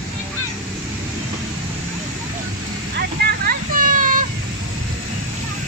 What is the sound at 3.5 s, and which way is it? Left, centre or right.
Children playing, right.